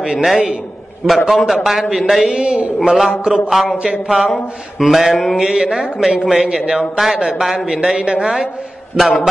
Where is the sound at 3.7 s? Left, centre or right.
Centre.